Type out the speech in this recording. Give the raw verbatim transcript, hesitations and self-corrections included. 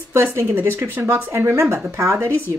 First link in the description box. And remember, the power that is you.